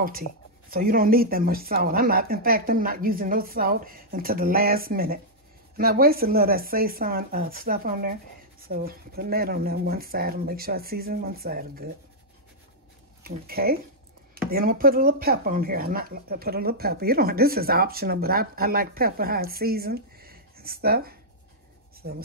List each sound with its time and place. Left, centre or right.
0.7 s speech: right
13.2 s speech: right